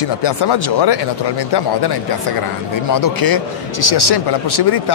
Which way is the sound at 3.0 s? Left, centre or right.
Left.